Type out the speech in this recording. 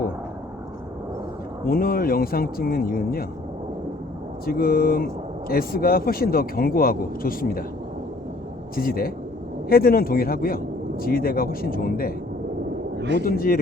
오늘 영상 찍는 이유는요, 지금 S가 훨씬 더 견고하고 좋습니다. 지지대 헤드는 동일하고요. 지지대가 훨씬 좋은데 뭐든지.